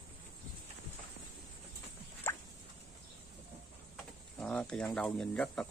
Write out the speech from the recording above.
Đó, cái dàn đầu nhìn rất là.